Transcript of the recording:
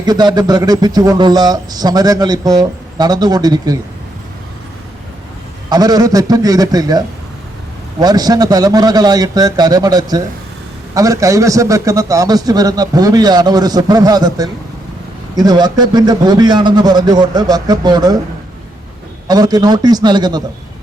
ഐക്യദാർഢ്യം പ്രകടിപ്പിച്ചുകൊണ്ടുള്ള സമരങ്ങൾ ഇപ്പോൾ നടന്നുകൊണ്ടിരിക്കുകയാണ്. അവരൊരു തെറ്റും ചെയ്തിട്ടില്ല. വർഷങ്ങൾ തലമുറകളായിട്ട് കരമടച്ച് അവർ കൈവശം വെക്കുന്ന താമസിച്ചു വരുന്ന ഭൂമിയാണ് ഒരു സുപ്രഭാതത്തിൽ ഇത് വഖഫിന്റെ ഭൂമിയാണെന്ന് പറഞ്ഞുകൊണ്ട് വഖഫ് ബോർഡ് അവർക്ക് നോട്ടീസ് നൽകുന്നത്.